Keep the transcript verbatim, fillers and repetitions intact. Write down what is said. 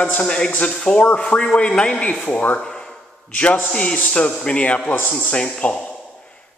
Wisconsin, exit four, Freeway ninety-four, just east of Minneapolis and Saint Paul.